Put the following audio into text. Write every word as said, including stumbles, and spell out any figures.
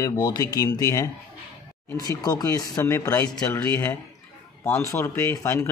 बहुत ही कीमती हैं। इन सिक्कों की इस समय प्राइस चल रही है पाँच सौ रुपये। फाइन।